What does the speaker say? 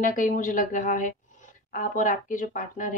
ना कहीं मुझे लग रहा है आप और आपके जो पार्टनर हैं।